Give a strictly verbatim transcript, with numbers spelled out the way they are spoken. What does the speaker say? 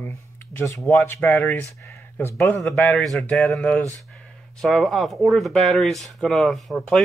Just watch batteries, because both of the batteries are dead in those. So I've ordered the batteries, gonna replace.